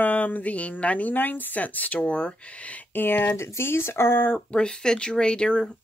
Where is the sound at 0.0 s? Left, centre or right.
Left.